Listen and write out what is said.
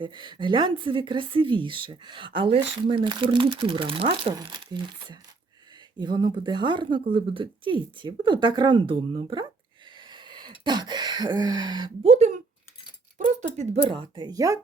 Глянцеві красивіше. Але ж в мене фурнітура матова, дивіться. І воно буде гарно, коли будуть ті. Буду так рандомно брати. Так, будемо просто підбирати, як.